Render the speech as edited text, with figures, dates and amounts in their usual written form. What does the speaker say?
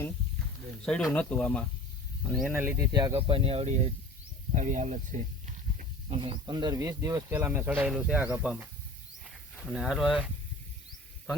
સડ્યું નહોતું આમાં, અને એના લીધેથી આ કપાની આવડી આવી હાલત છે. અને 15-20 દિવસ પહેલાં મેં સડાયેલું છે આ કપામાં, અને હારો.